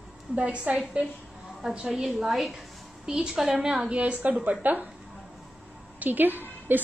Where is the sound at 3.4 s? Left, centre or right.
Right.